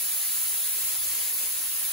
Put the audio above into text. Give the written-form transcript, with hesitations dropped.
(no speech)